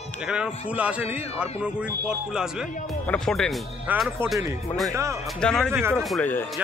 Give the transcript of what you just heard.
এখানে এখন ফুল আসেনি, আর 15-20 দিন পর ফুল আসবে। মানে ফোটেনি? হ্যাঁ, এখন ফোটেনি, মানে জানুয়ারি দিক করে খুলে যায়।